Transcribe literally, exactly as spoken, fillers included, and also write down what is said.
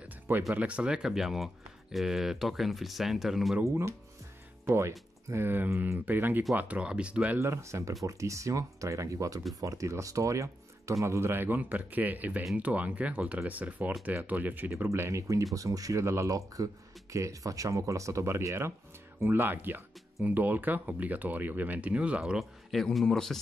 Poi per l'extra deck abbiamo eh, Token Field Center numero uno, poi ehm, per i ranghi quattro Abyss Dweller, sempre fortissimo, tra i ranghi quattro più forti della storia, Tornado Dragon perché evento anche, oltre ad essere forte a toglierci dei problemi, quindi possiamo uscire dalla lock che facciamo con la statua barriera, un Laggia, un Dolkka, obbligatorio ovviamente in Dinosauro, e un numero sessanta.